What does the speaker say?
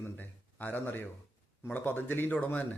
ആരാന്നറിയോ? നമ്മളെ പതഞ്ജലിന്റെ ഉടമ തന്നെ.